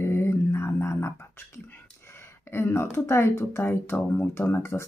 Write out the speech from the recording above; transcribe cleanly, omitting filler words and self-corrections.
na paczki. No tutaj to mój Tomek.